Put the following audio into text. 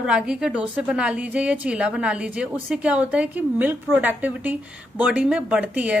रागी के डोसे बना लीजिए या चीला बना लीजिए। उससे क्या होता है कि milk productivity body में बढ़ती है।